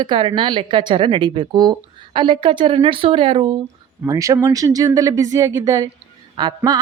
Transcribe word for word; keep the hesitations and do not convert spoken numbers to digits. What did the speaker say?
ಕಾರಣ ಲೆಕ್ಕಾಚಾರ ನಡಿಬೇಕು. ಆ ಲೆಕ್ಕಾಚಾರ ನಡೆಸೋರು ಯಾರು? ಮನುಷ್ಯ ಮನುಷ್ಯನ ಜೀವನದಲ್ಲೇ ಬ್ಯುಸಿಯಾಗಿದ್ದಾರೆ. ಆತ್ಮ.